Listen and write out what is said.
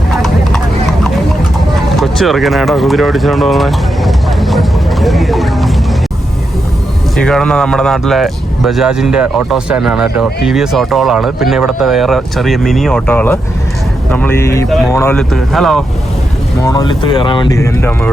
കൊച്ചു ചെറുക്കനാട്ടോ കുതിര ഓടിച്ചുകൊണ്ട് പോകുന്നത്. ഈ കാണുന്ന നമ്മുടെ നാട്ടിലെ ബജാജിന്റെ ഓട്ടോ സ്റ്റാൻഡാണ് കേട്ടോ. TVS ഓട്ടോകളാണ്. പിന്നെ ഇവിടുത്തെ വേറെ ചെറിയ മിനി ഓട്ടോകൾ. നമ്മൾ ഈ മോണോലിത്ത്, ഹലോ, മോണോലിത്ത് കയറാൻ വേണ്ടി എന്റെ അമ്മ.